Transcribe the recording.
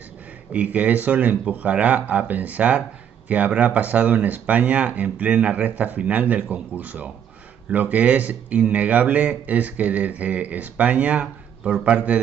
Y que eso le empujará a pensar qué habrá pasado en España en plena recta final del concurso. Lo que es innegable es que desde España, por parte